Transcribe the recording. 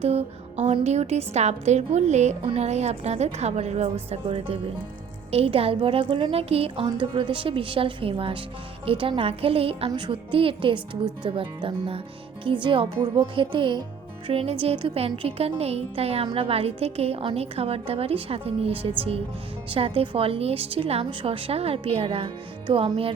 তো on duty স্টাফদের বললে ওনারাই আপনাদের খাবারের ব্যবস্থা করে দেবেন। এই ডাল বড়াগুলো নাকি অন্ধ্রপ্রদেশে বিশাল ফেমাস। এটা না খেলেই আমি সত্যিই এর টেস্ট বুঝতে পারতাম না, কি যে অপূর্ব খেতে। ট্রেনে যেহেতু প্যান্ট্রিকার নেই, তাই আমরা বাড়ি থেকে অনেক খাবার দাবারই সাথে নিয়ে এসেছি। সাথে ফল নিয়ে এসেছিলাম, শসা আর পেয়ারা। তো আমি আর